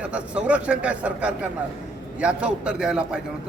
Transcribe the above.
आता संरक्षण काय सरकार करणार याचं उत्तर द्यायला पाहिजे होतं.